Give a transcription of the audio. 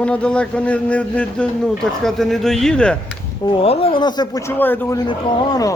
Вона далеко не, ну, так сказати, не доїде. О, але вона себе почуває доволі непогано.